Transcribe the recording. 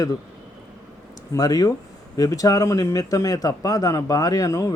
మరియు వ్యభిచారము నిమిత్తమే తప్ప తన భార్యను.